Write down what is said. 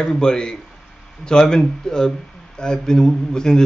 Everybody. So I've been within